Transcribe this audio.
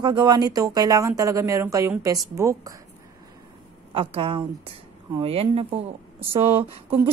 Makagawa nito, kailangan talaga meron kayong Facebook account. O, yan na po. So, kung